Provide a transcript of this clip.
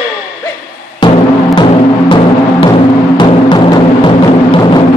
(no speech)